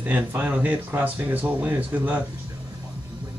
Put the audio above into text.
And final hit, cross fingers, whole winners. Good luck.